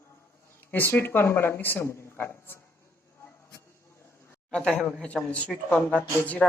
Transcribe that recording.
हे sweet corn मला मिक्सरमधून काढायचं. आता हे बघा, ह्याच्यामध्ये स्वीट कॉर्न घातले, जिरा.